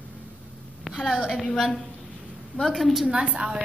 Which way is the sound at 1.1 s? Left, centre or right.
Centre.